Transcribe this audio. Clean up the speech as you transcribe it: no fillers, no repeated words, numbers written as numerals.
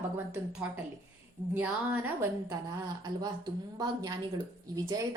ಭಗವಂತನ ಥಾಟಲ್ಲಿ. ಜ್ಞಾನವಂತನ ಅಲ್ವಾ, ತುಂಬಾ ಜ್ಞಾನಿಗಳು. ಈ ವಿಜಯದ.